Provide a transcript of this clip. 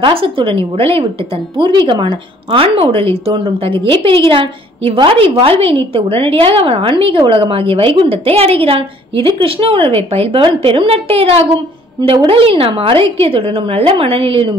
பிரகாசத்துடன் இவ்வுடலை விட்டு தன் பூர்வீகமான ஆன்ம உடலில் தோன்றும் தகுதியை பெறுகிறான். இவ்வாறு இவ்வாழ்வை நீத்து உடனடியாக அவன் ஆன்மீக உலகமாகிய வைகுண்டத்தை அடைகிறான். இது கிருஷ்ண உணர்வை பயில்பவன் பெரும் நற்பெயராகும். இந்த உடலில் நாம் ஆரோக்கியத்துடனும் நல்ல மனநிலையிலும்